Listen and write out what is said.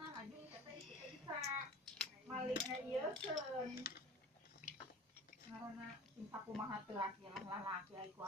Laju teh itu teh bisa malik ieukeun. Ngaranna cinta kumaha teuas ya lah lalaki ai ku.